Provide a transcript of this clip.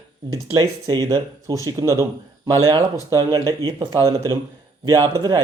Digitalise ചെയ്ത് സൂക്ഷിക്കുന്നതും മലയാള പുസ്തകങ്ങളുടെ ഈ പ്രസാധനത്തിലും വ്യാപൃതരായി.